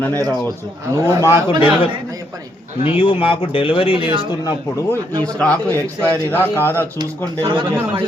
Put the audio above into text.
రావచ్చు. నీవు మాకు డెలివరీ చేస్తున్నప్పుడు ఈ స్టాక్ ఎక్స్పైరీదా కాదా చూసుకొని డెలివరీ చేస్తావు.